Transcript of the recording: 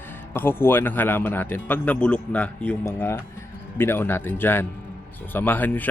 Makukuha ng halaman natin pag nabulok na yung mga binaon natin dyan. So samahan niyo siya.